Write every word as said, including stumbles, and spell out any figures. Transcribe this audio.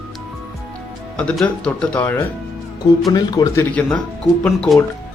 അതിന്റെ തൊട്ട് താഴെ കൂപ്പണിൽ കൊടുത്തിരിക്കുന്ന കൂപ്പൺ കോഡ്.